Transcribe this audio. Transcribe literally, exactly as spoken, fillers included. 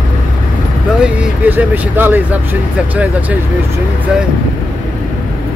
No i bierzemy się dalej za pszenicę. Wczoraj zaczęliśmy już pszenicę.